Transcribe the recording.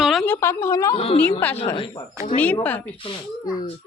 নৰসিংহ পাত নহয় ন, নিম পাত হয়, নিম পাত।